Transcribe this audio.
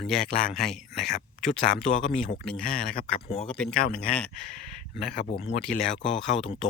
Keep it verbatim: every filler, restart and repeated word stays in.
แยกล่างให้นะครับ ชุด สาม ตัวก็มี หกหนึ่งห้า นะครับกลับหัวก็เป็น เก้าหนึ่งห้า นะครับผมงวดที่แล้วก็เข้าตรงๆ